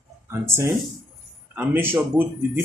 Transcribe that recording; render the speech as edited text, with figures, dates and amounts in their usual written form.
and 10, and make sure both the